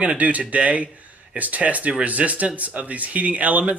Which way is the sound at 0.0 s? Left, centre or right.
Right.